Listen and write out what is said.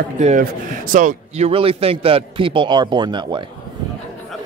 So you really think that people are born that way?